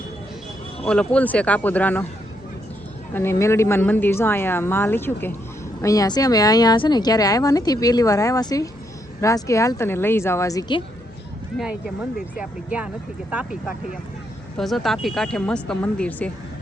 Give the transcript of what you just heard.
ઓલો પુલ છે કાપોદરાનો અને મેલડીમાન મંદિર જો અહીંયા માં લખ્યું કે અહીંયા છે. અમે અહીંયા છે ને ક્યારે આવ્યા નથી, પહેલી વાર આવ્યા છે. રાજ કે હાલ તને લઈ જવા છે કે ત્યાં કે મંદિર છે, આપણે ગયા નથી કે તાપી કાંઠે એમ. તો જો તાપી કાંઠે મસ્ત મંદિર છે.